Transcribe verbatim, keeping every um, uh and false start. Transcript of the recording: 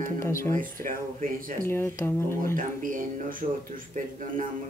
tentación, nuestras ofensas, y líbranos de todo mal. Como Amén. También nosotros perdonamos.